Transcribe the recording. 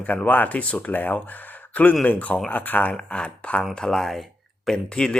กันว่าที่สุดแล้ว ครึ่งหนึ่งของอาคารอาจพังทลายเป็นที่เรียบ